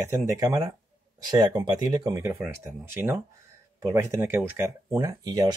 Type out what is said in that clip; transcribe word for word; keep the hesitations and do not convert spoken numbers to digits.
De cámara sea compatible con micrófono externo. Si no, pues vais a tener que buscar una y ya os